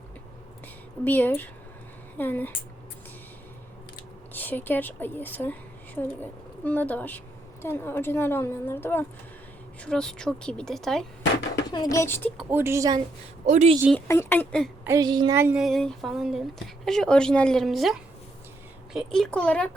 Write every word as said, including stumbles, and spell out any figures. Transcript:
Bear, yani şeker ayısı. Şöyle bunda da var. Yani orijinal olmayanları da var. Şurası çok iyi bir detay. Şimdi geçtik orijinal orijin ay, ay, ay, orijinal ne falan dedim. Her şey orijinallerimize. Şimdi ilk olarak.